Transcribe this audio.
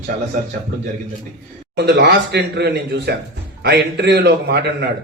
చాలాసార్లు చెప్పడం జరిగిందండి. ముందు లాస్ట్ ఇంటర్వ్యూ నేను చూశాను. ఆ ఇంటర్వ్యూలో ఒక మాట అన్నాడు.